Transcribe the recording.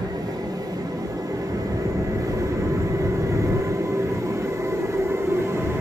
(no speech)